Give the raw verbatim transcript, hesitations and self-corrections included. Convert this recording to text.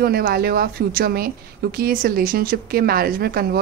होने वाले हो आप फ्यूचर में, क्योंकि इस रिलेशनशिप के मैरिज में कन्वर्ट।